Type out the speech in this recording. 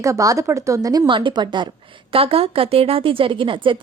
బాధపడుతోందని మండిపడ్డారు. కాగా గతేడాది జరిగిన.